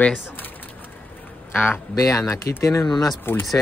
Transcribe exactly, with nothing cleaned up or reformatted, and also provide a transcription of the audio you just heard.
¿Ves? Ah, vean, aquí tienen unas pulseras.